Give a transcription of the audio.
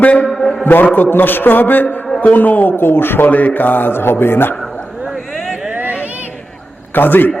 বরকত নষ্ট হবে, কোনো কৌশলে কাজ হবে না। কাজেই।